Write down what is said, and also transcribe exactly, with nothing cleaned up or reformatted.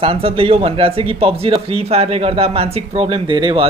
सांसदले यो भनिरहेको छ कि पब्जी र फ्री फायरले गर्दा मानसिक प्रब्लम धेरै भयो।